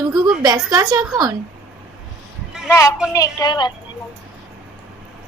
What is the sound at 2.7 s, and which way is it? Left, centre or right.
A woman's voice, centre.